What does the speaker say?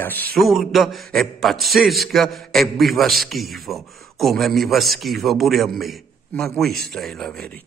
Assurda, è pazzesca e vi fa schifo, come mi fa schifo pure a me. Ma questa è la verità.